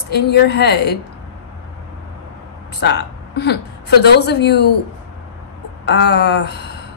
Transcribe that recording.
In your head, stop. For those of you,